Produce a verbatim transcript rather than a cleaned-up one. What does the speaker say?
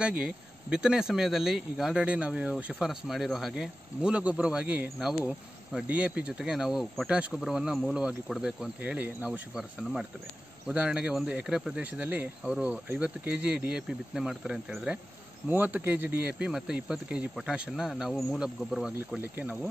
ಹಾಗಾಗಿ ಬಿತ್ತನೆ ಸಮಯದಲ್ಲಿ ಈಗ ಆಲ್ರೆಡಿ ನಾವು ಶಿಫಾರಸು ಮಾಡಿರೋ ಹಾಗೆ ಮೂಲ ಗೊಬ್ಬರವಾಗಿ ನಾವು D A P ಜೊತೆಗೆ ನಾವು ಪೊಟ್ಯಾಶ್ ಗೊಬ್ಬರವನ್ನು ಮೂಲವಾಗಿ ಕೊಡಬೇಕು ಅಂತ ಹೇಳಿ ನಾವು ಶಿಫಾರಸನ್ನು ಮಾಡ್ತೇವೆ. ಉದಾಹರಣೆಗೆ ಒಂದು ಎಕರೆ ಪ್ರದೇಶದಲ್ಲಿ ಅವರು ಐವತ್ತು K G D A P ಬಿತ್ತನೆ ಮಾಡ್ತಾರೆ ಅಂತ ಹೇಳಿದ್ರೆ ಮೂವತ್ತು K G D A P ಮತ್ತು ಇಪ್ಪತ್ತು ಕೆ ಜಿ ಪೊಟ್ಯಾಷನ್ನು ನಾವು ಮೂಲ ಗೊಬ್ಬರವಾಗಿ ಕೊಡಲಿಕ್ಕೆ ನಾವು.